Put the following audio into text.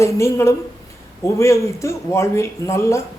நீங்களும் உபயோகித்து வாழ்வில் நல்ல